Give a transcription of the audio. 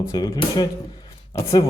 Це виключати. А це.